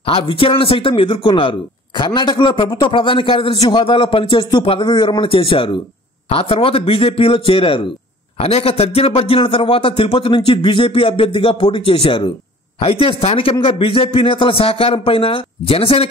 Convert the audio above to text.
ఆ విచారణ సైతం ఎదుర్కొన్నారు. కర్ణాటకలో ప్రభుత్వ ప్రధాన కార్యదర్శి హోదాలో పనిచేస్తూ పదవీ విరమణ చేశారు. ఆ తర్వాత బీజేపీలో చేరారు. అనేక తర్జన భర్జనల తర్వాత తిరుపతి నుంచి బీజేపీ అభ్యర్థిగా పోటీ చేశారు. అయితే స్థానికంగా బీజేపీ నేతల సహకారంపైన జనసేన